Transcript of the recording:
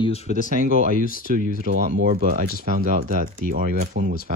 Used for this angle, I used to use it a lot more, but I just found out that the RUF one was